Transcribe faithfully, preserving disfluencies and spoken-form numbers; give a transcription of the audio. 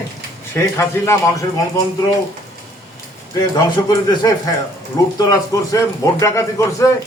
শেখ হাসিনা মানুষের গণতন্ত্রকে ধ্বংস করে দিয়েছে, লুটতরাজ করছে, ভোট ডাকাতি করছে।